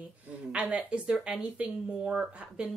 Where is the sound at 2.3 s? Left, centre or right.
Centre.